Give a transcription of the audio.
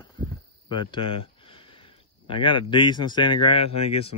But I got a decent stand of grass. I need to get some